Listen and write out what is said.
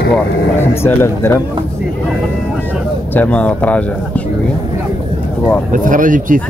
تبارك الله 5000 درهم. الثمن تراجع شوية. تبارك بس خرج.